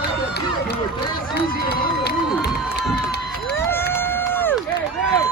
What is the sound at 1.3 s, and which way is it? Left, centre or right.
Run, left.